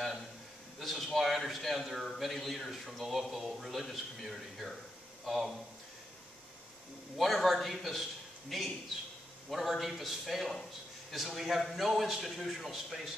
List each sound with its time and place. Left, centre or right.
0.7 s a man's voice: centre
7.2 s a man's voice: centre